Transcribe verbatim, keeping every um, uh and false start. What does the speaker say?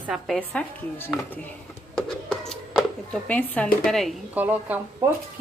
Essa peça aqui, gente. Eu tô pensando, peraí, em colocar um pouquinho.